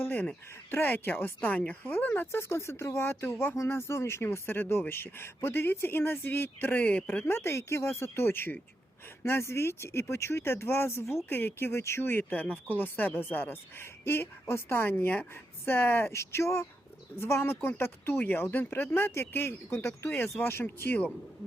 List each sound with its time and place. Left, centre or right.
0.0 s speech: left
2.2 s speech: left
7.3 s speech: left
9.2 s speech: left
12.3 s speech: left
16.1 s speech: left